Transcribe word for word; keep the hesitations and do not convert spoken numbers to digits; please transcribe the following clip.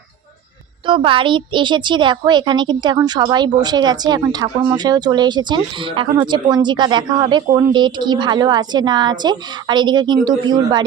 তো বাড়ি এসেছি, দেখো এখানে কিন্তু এখন সবাই বসে গেছে, এখন ঠাকুর মশাইও চলে এসেছেন। এখন হচ্ছে পঞ্জিকা দেখা হবে কোন ডেট কি ভালো আছে না আছে। আর এদিকে কিন্তু পিউর বাড়ি।